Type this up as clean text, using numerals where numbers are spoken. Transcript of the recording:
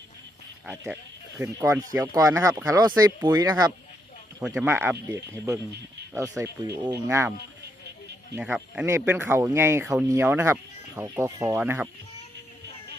อาจจะขึ้นก้อนเขียวก้อนนะครับคันเราใส่ปุ๋ยนะครับ ผมจะมาอัปเดตให้เบิ่งเราใส่ปุ๋ยโอ้งาม นะครับ อันนี้เป็นเขาไงเขาเหนียวนะครับ เขาก็คอนะครับ